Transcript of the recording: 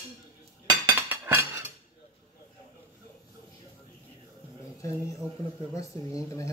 And by the time you open up the rest of it, you ain't gonna have.